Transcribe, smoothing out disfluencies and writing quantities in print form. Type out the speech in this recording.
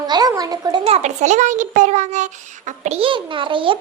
அவங்களும் ஒன்று கொடுங்க அப்படி சொல்லி வாங்கிட்டு போயிடுவாங்க. அப்படியே நிறைய.